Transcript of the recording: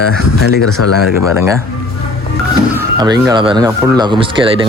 நெல்லிக்கரை எல்லாம் இருக்குது பாருங்க. அப்படி இங்கே பாருங்க, ஃபுல்லாக பிஸ்கெட் ஐட்டங்கள்.